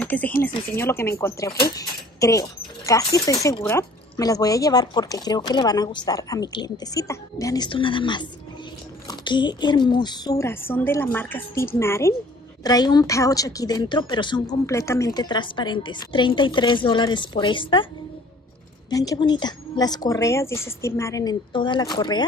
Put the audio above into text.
Antes déjenles enseño lo que me encontré, ¿ok? Creo, casi estoy segura, me las voy a llevar porque creo que le van a gustar a mi clientecita. Vean esto nada más. ¡Qué hermosura! Son de la marca Steve Madden. Trae un pouch aquí dentro, pero son completamente transparentes. $33 por esta. Vean qué bonita. Las correas, dice Steve Madden en toda la correa.